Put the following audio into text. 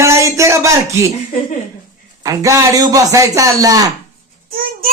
इथे का बारकी आणि गाडी बसायचा चालला.